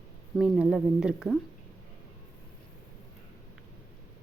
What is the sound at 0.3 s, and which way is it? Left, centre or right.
Speech, centre.